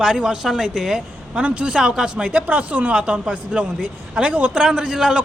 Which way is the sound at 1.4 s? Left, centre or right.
Right.